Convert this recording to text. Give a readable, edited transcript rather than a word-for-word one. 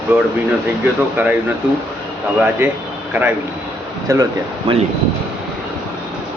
1.5 મહિનો થઈ ગયો તો કરાયું નહોતું, હવે આજે કરાવી લઈએ. ચલો ત્યારે મળીએ.